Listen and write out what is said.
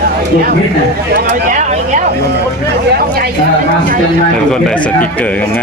ลูกเพชรนะ มาเป็น แล้วก็ได้สติกเกอร์ง